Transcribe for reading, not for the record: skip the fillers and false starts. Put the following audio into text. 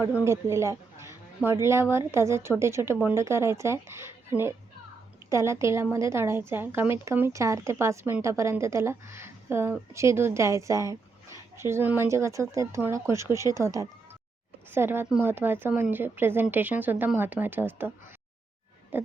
मळून घेतलेलं आहे. मळल्यावर त्याचे छोटे छोटे बोंडे करायचं आहे आणि त्याला तेलामध्ये तळायचं आहे. कमीत कमी 4 ते 5 मिनटापर्यंत त्याला शिजू द्यायचं आहे. शिजून म्हणजे कसं ते थोडं खुसखुशीत होतात. सर्वात महत्त्वाचं म्हणजे प्रेझेंटेशनसुद्धा महत्त्वाचं असतं. तर.